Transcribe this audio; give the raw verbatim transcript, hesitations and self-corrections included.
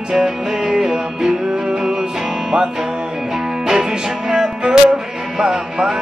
Gently abuse my thing. If you should never read my mind.